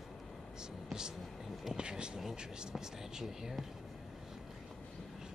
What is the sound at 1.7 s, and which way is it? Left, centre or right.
Speech, right.